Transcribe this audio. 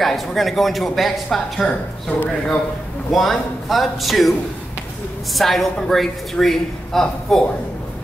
Guys, we're going to go into a back spot turn. So we're going to go 1, a 2, side open break, 3, a 4.